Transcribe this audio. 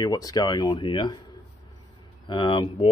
What's going on here?